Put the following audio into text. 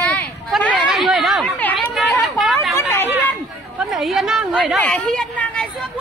Con mẹ này người đâu? Con mẹ Hiên. Con mẹ Hiên á, người đâu? Mẹ Hiên là ngày xưa.